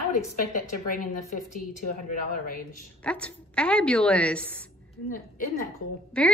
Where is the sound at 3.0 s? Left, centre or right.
Centre.